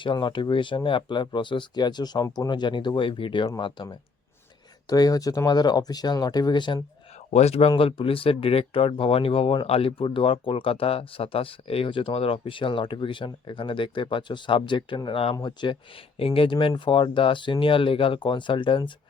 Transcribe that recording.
নোটিফিকেশানে apply process কী আছে, সম্পূর্ণ জানিয়ে দেবো এই ভিডিওর মাধ্যমে। তো এই হচ্ছে তোমাদের অফিসিয়াল নোটিফিকেশান, ওয়েস্ট বেঙ্গল পুলিশের ডিরেক্টর, ভবানী ভবন, আলিপুরদুয়ার, কলকাতা 27। এই হচ্ছে তোমাদের অফিসিয়াল নোটিফিকেশান। এখানে দেখতে পাচ্ছ, সাবজেক্টের নাম হচ্ছে Engagement for the senior legal consultants।